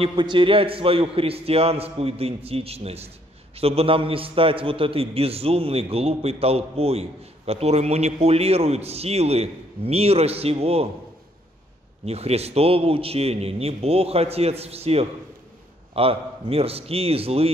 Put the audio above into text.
Не потерять свою христианскую идентичность, чтобы нам не стать вот этой безумной, глупой толпой, которой манипулируют силы мира сего. Не Христово учение, не Бог Отец всех, а мирские злые.